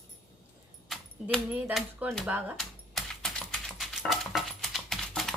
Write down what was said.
దీన్ని దంచుకోండి బాగా.